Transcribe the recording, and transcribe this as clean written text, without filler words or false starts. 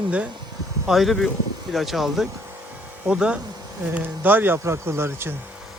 De ayrı bir ilaç aldık. O da dar yapraklılar için.